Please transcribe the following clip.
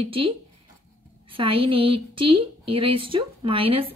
T sine a t e raise to minus.